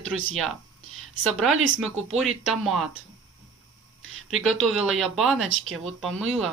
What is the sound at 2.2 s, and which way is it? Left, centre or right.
Speech, centre.